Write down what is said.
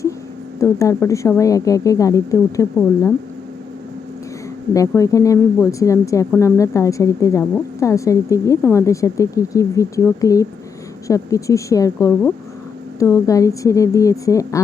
তো তারপরে সবাই একে একে গাড়িতে উঠে পড়লাম। দেখো এখানে আমি বলছিলাম যে এখন আমরা তালসারিতে যাব। তালসারিতে গিয়ে তোমাদের সাথে কি কি ভিডিও ক্লিপ সব কিছুই শেয়ার করব। তো গাড়ি ছেড়ে দিয়েছে।